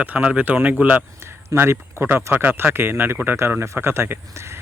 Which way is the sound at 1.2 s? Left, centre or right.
Right.